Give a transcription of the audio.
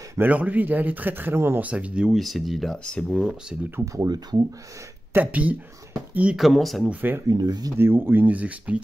Mais alors lui, il est allé très très loin dans sa vidéo, il s'est dit là, c'est bon, c'est le tout pour le tout. Tapis, il commence à nous faire une vidéo où il nous explique.